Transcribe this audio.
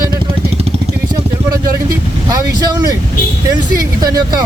అయినటువంటి ఇటు విషయం తెలపడం జరిగింది. ఆ విషయాన్ని తెలిసి ఇతని యొక్క.